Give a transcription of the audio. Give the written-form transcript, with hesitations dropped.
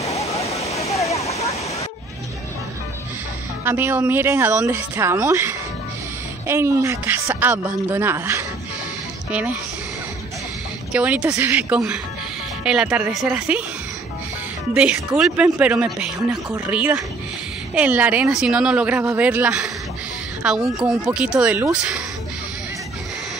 Amigos, miren a dónde estamos. En la casa abandonada. Miren qué bonito se ve con el atardecer así. Disculpen, pero me pegué una corrida en la arena, si no, no lograba verla aún con un poquito de luz.